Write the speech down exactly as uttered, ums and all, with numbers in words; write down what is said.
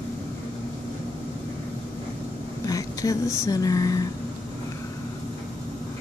Back to the center.